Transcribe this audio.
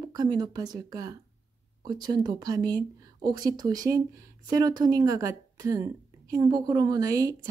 행복감이 높아질까? 꽃은 도파민, 옥시토신, 세로토닌과 같은 행복 호르몬의